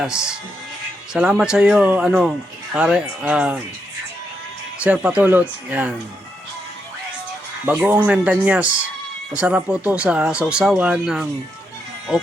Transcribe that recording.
Salamat sa iyo, ano, pare, Sir Patulot. Yan. Bagoong ng Danyas. Masarap po to sa sausawan ng.